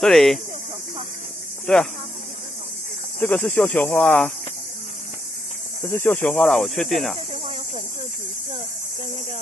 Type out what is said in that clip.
这里，对啊，这个是绣球花啊，这是绣球花啦，我确定了。绣球花有粉色、紫色跟那个。